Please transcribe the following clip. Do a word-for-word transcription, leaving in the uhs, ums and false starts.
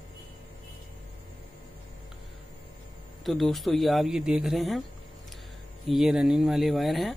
तो दोस्तों ये आप ये देख रहे हैं, ये रनिंग वाले वायर हैं।